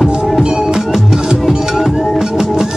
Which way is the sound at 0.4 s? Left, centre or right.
Right.